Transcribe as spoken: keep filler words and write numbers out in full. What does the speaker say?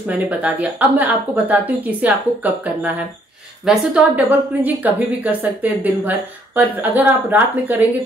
मैंने बता दिया। अब मैं आपको बताती हूँ कि इसे आपको कब करना है। वैसे तो आप डबल क्लींजिंग कभी भी कर सकते हैं दिन भर, पर अगर आप रात में करेंगे।